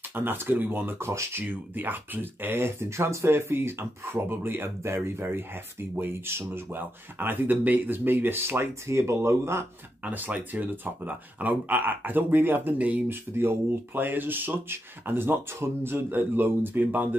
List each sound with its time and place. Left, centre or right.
0.1 s speech: right
1.0 s speech: right
1.4 s speech: right
10.0 s speech: right
13.1 s speech: right